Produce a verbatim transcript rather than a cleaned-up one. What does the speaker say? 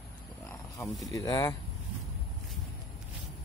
Alhamdulillah.